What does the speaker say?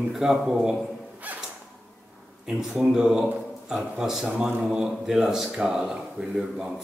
In capo, in fondo al passamano della scala, quello che va in